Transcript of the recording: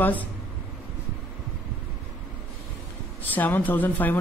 पास 7,500।